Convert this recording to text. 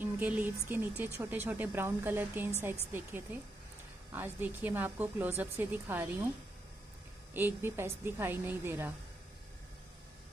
इनके लीव्स के नीचे छोटे छोटे ब्राउन कलर के इंसेक्ट्स देखे थे। आज देखिए मैं आपको क्लोजअप से दिखा रही हूँ, एक भी पेस्ट दिखाई नहीं दे रहा।